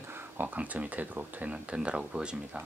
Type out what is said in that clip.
강점이 되도록 된다라고 보여집니다.